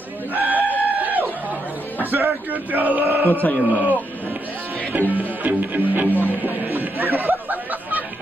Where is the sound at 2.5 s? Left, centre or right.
Right.